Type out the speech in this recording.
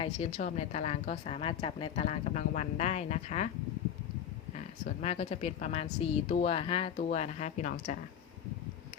รชื่นชอบในตารางก็สามารถจับในตารางกำลังวันได้นะคะ ส่วนมากก็จะเป็นประมาณ 4 ตัว 5 ตัวนะคะ พี่น้องจ๋า